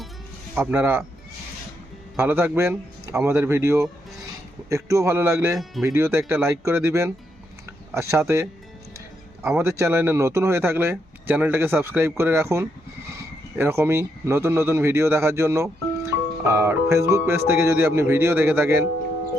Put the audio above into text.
আপনারা ভালো থাকবেন। আমাদের ভিডিও একটুও ভালো লাগলে ভিডিওতে একটা লাইক করে দিবেন, আর সাথে আমাদের চ্যানেলে নতুন হয়ে থাকলে চ্যানেলটাকে সাবস্ক্রাইব করে রাখুন এরকমই নতুন নতুন ভিডিও দেখার জন্য। আর ফেসবুক পেজ থেকে যদি আপনি ভিডিও দেখে থাকেন।